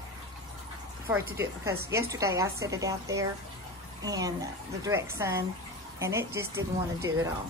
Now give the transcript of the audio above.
For it to do it, because yesterday I set it out there in the direct sun and it just didn't want to do it all.